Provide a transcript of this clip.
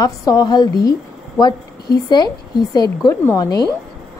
Saw Haldi, what he said? He said, "Good morning,